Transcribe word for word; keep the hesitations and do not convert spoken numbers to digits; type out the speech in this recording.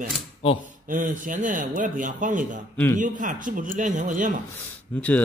哦。嗯，现在我也不想还给他，你嗯，就看值不值两千块钱吧。你这。